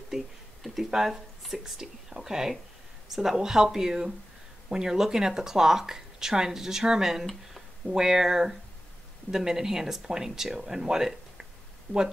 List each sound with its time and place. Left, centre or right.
0.6 s a sound: centre
0.8 s speech: centre
11.9 s speech: left